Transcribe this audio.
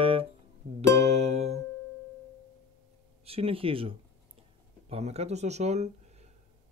Ντο. Συνεχίζω. Πάμε κάτω στο σολ.